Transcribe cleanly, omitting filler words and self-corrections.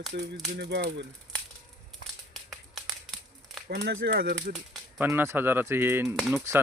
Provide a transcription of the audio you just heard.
26 दुने 52, 50,000 तरी. 50,000चं हे नुकसान.